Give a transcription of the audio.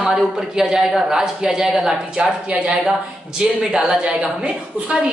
हमारे ऊपर किया जाएगा, राज किया जाएगा, लाठीचार्ज किया जाएगा, जेल में डाला जाएगा हमें, उसका।